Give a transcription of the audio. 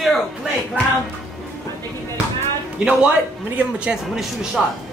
Klay, clown. I think he's getting mad. You know what? I'm going to give him a chance. I'm going to shoot a shot.